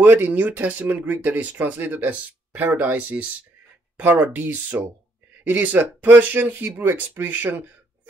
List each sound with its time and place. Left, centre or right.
0.0 s speech: right